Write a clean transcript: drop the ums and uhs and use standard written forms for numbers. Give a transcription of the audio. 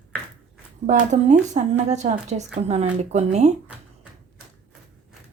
బాదంని సన్నగా చాప్ చేసుకుంటున్నానండి కొన్ని.